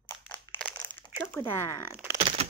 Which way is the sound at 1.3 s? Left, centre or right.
Centre.